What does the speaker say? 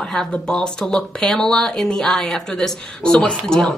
Have the balls to look Pamela in the eye after this. So what's the deal?